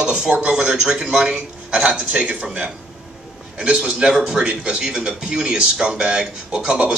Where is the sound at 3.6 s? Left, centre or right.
Centre.